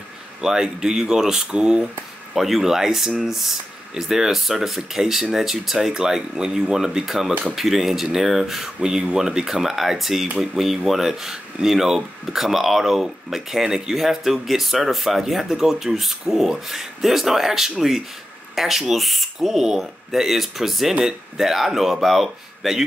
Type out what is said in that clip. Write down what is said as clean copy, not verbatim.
Like, do you go to school? Are you licensed? Is there a certification that you take, like when you want to become a computer engineer, when you want to become an IT, when you want to, you know, become an auto mechanic, you have to get certified. You have to go through school. There's no actual school that is presented that I know about that you